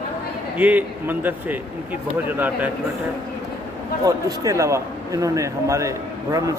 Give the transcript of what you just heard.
ये मंदिर से इनकी बहुत ज़्यादा अटैचमेंट है और इसके अलावा इन्होंने हमारे ब्राह्मण।